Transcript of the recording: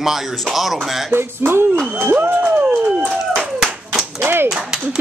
Myers Automac. Big Smooth. Woo! Hey.